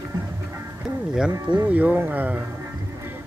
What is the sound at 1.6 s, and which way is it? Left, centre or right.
Speech, right.